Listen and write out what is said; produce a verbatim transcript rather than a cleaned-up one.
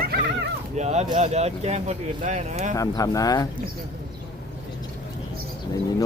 เดี๋ยวเดี๋ยวเดี๋ยวแกล้งคนอื่นได้นะ ห้ามทำนะ ในนีโน